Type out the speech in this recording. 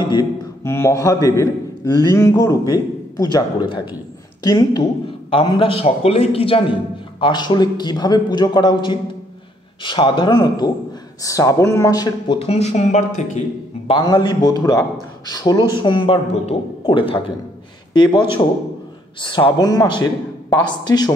দেব মহাদেবের লিঙ্গরূপে পূজা করে থাকি। কিন্তু আমরা সকলেই কি জানি আসলে কিভাবে পুজো করা উচিত? সাধারণত শ্রাবণ মাসের প্রথম সোমবার থেকে বাঙালি বধূরা 16 সোমবার ব্রত করে থাকেন। এবছর শ্রাবণ মাসের 5টি।